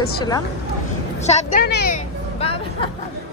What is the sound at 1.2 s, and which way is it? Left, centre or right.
Speech, left.